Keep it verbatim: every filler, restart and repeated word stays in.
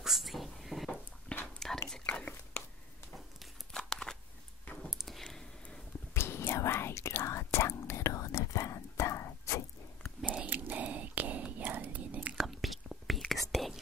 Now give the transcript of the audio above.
역시 다른 색깔로. Be alright, 장르로는 판타지. 매일 내게 열리는 건 big big stage.